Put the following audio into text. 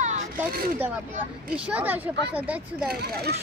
До сюда было. Еще дальше пошла, до сюда было. Еще.